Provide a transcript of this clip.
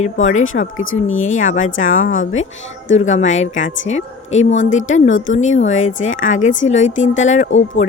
এরপরে সব কিছু নিয়েই আবার যাওয়া হবে দুর্গা মায়ের কাছে। এই মন্দিরটা নতুনই হয়েছে, আগে ছিল ওই তিনতলার ওপরে।